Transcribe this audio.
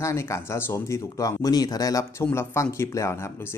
ทางในการสะสมที่ถูกต้องมื้อนี้ถ้าได้รับชมรับฟังคลิปแล้วนะครับรู้สึก